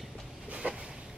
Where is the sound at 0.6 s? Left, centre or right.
Right.